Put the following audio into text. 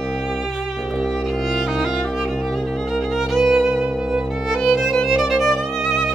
(no speech)